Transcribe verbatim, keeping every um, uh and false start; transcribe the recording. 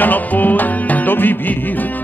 No puedo vivir.